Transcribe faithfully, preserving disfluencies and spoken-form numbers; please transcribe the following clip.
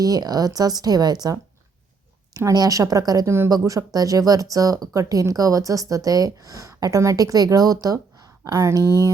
चाच ठेवायचा. आणि अशा प्रकारे तुम्ही बघू शकता, जे वरचं कठीण कवच असतं ते ॲटोमॅटिक वेगळं होतं आणि.